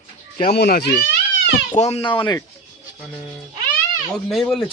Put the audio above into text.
কেমন আছে? খুব কম না অনেক? মানে রোগ নেই বললে।